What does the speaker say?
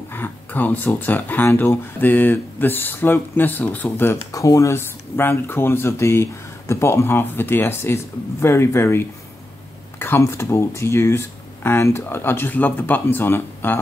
Carlton Salter handle. The slopeness, or sort of the corners, rounded corners of the bottom half of the DS is very, very comfortable to use, and I just love the buttons on it.